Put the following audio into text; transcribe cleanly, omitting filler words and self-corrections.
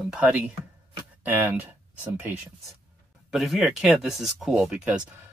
Some putty and some patience. But if you're a kid, this is cool because